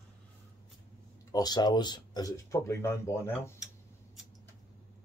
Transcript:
Or sours, as it's probably known by now.